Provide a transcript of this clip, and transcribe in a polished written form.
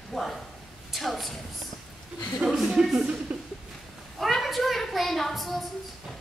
What? Toasters. Toasters? Or haven't you heard of planned obsolescence?